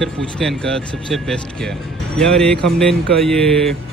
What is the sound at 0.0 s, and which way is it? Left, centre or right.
Speech, centre.